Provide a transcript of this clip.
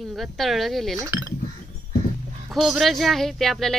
हिंग तळलं गेलेलं आहे. खोबरं जे आहे ते आपल्याला.